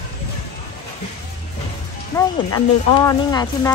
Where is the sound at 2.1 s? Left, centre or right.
Centre.